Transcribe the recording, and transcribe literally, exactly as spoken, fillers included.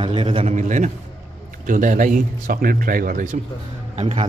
लिएर जान मिल्दैन, त्यो हुँदा यसलाई यहीँ सक्ने ट्राई गर्दैछौँ हामी। खा।